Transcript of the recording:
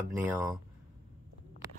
Thumbnail.